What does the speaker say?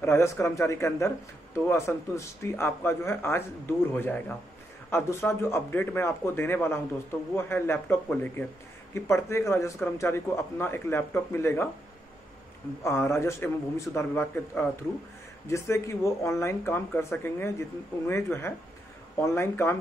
राजस्व कर्मचारी के अंदर, तो असंतुष्टि आपका जो है आज दूर हो जाएगा। और दूसरा जो अपडेट मैं आपको देने वाला हूं दोस्तों वो है लैपटॉप को लेके कि प्रत्येक राजस्व कर्मचारी को अपना एक लैपटॉप मिलेगा राजस्व एवं भूमि सुधार विभाग के थ्रू, जिससे कि वो ऑनलाइन काम कर सकेंगे, उन्हें जो है ऑनलाइन काम।